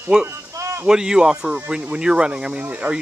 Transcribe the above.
What do you offer when you're running? I mean, are you